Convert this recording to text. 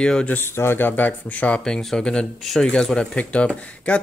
Just got back from shopping, so I'm gonna show you guys what I picked up. Got